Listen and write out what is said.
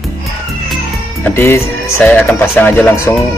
Nanti saya akan pasang aja langsung.